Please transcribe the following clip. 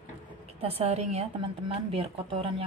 Kita saring ya teman-teman, biar kotoran yang